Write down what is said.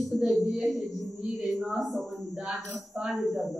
Devia redimir em nossa humanidade a falha de Adão.